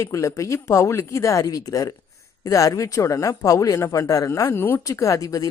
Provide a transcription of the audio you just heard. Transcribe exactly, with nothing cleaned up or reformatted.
போய் பவுலுக்கு இதை அறிவிக்கிறாரு. இதை அறிவிச்ச உடனே பவுல் என்ன பண்றாருன்னா, நூற்றுக்கு அதிபதி.